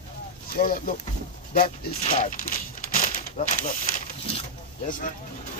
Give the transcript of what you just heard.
See how that look? That is codfish. Look, look. Yes.